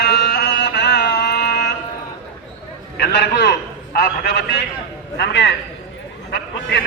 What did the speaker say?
ಎಲ್ಲರಿಗೂ ಆ ಭಗವತಿ ನಮಗೆ ಸದ್ಬುದ್ಧಿಯನ್ನು.